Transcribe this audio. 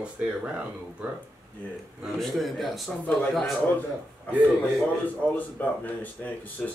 Stay around though, bro. Yeah. You know what I mean? You stand out. Something about Dot stand out. I feel like all it's about, man, is staying consistent.